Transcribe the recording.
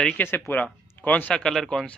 तरीके से पूरा कौन सा कलर कौन सा।